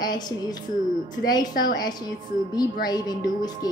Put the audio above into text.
Today's soul action is to be brave and do it scared.